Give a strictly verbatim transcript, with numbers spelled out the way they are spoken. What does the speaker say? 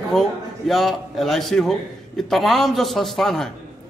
हो या L I C हो, ये तमाम जो संस्थान हैं।